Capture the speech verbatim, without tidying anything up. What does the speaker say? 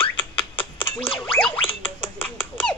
今天的三位嘉宾呢，算是异口。